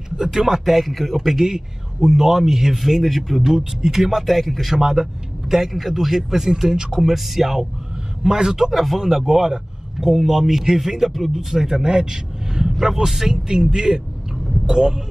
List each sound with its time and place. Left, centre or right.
0.2 s speech: centre
8.2 s speech: centre
13.5 s speech: centre